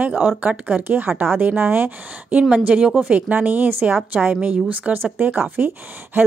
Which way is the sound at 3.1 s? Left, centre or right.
Right.